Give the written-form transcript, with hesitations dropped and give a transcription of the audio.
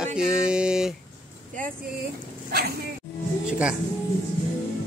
Aki. Jessie. Sika.